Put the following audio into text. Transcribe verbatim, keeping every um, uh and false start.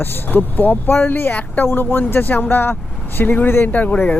তো প্রপারলি একটা উনপঞ্চাশে আমরা শিলিগুড়িতে এন্টার করে গেছি।